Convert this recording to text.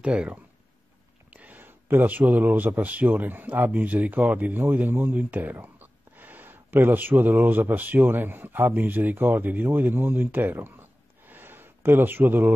Intero. Per la sua dolorosa passione, abbi misericordia di noi e del mondo intero. Per la sua dolorosa passione, abbi misericordia di noi e del mondo intero. Per la sua dolorosa